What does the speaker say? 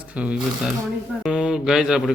ખાવી વધારે. ગાઈઝ, આપણે.